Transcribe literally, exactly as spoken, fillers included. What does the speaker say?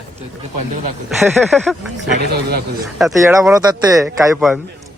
ते पंधरा दाखवतो, साडे चौदा दाखवतो. आता येडा बनवतात ते काही पण.